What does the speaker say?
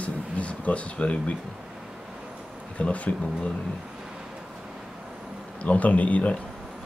This is because it's very weak. You cannot flip over already. Long time they eat, right?